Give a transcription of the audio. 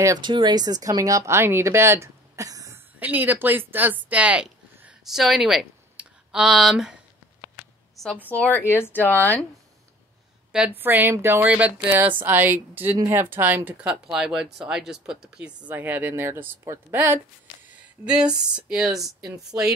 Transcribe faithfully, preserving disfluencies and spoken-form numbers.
I have two races coming up. I need a bed. I need a place to stay. So anyway, um, subfloor is done. Bed frame, don't worry about this. I didn't have time to cut plywood, so I just put the pieces I had in there to support the bed. This is inflated.